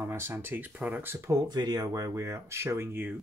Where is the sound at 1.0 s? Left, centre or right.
Right.